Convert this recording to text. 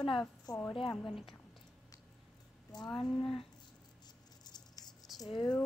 I'm gonna fold it. I'm gonna count. 1, 2.